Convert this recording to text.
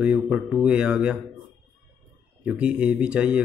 तो ये ऊपर 2a आ गया, क्योंकि a भी चाहिए।